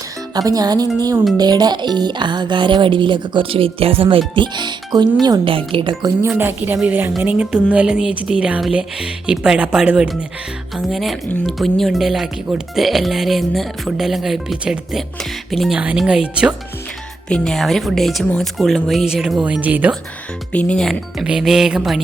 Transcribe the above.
അപ്പോൾ ഞാൻ ഇന്ന് ഈ ഉണ്ടയുടെ ഈ ആകാര വടിവിലൊക്കെ കുറച്ച് വ്യത്യാസം വരുത്തി കുഞ്ഞുണ്ടാക്കി കേട്ടോ. കുഞ്ഞുണ്ടാക്കിയിട്ടാകുമ്പോൾ ഇവരങ്ങനെ ഇങ്ങനെ തിന്നുമല്ലോ എന്ന് ചോദിച്ചിട്ട് ഈ രാവിലെ ഈ പെടപ്പാട് പെടുന്നത്. അങ്ങനെ കുഞ്ഞുണ്ടയിലാക്കി കൊടുത്ത് എല്ലാവരെയും ഒന്ന് ഫുഡെല്ലാം കഴിപ്പിച്ചെടുത്ത് പിന്നെ ഞാനും കഴിച്ചു. പിന്നെ അവർ ഫുഡ് കഴിച്ച് മോൻ സ്കൂളിലും പോയി, ഈച്ചേട്ടൻ പോവുകയും ചെയ്തു. പിന്നെ ഞാൻ വേഗം പണി.